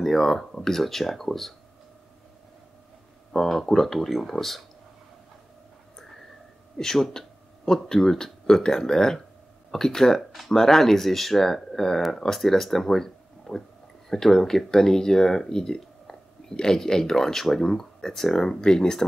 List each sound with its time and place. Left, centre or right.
0.0 s speech: centre
3.3 s speech: centre
5.9 s a sound: centre
6.8 s speech: centre